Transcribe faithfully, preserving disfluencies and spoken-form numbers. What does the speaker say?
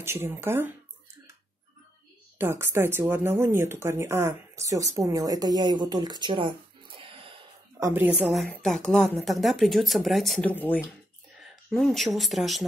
Черенка. Так, кстати, у одного нету корней. А, все, вспомнила. Это я его только вчера обрезала. Так, ладно, тогда придется брать другой. Ну, ничего страшного.